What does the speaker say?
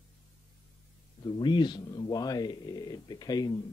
The reason why it became